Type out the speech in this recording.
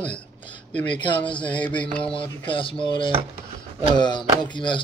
Leave me a comment saying, hey, Big Norm, why don't you try some more of that Mochi Nuts?